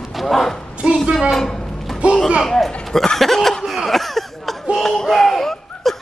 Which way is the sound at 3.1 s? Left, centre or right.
Centre.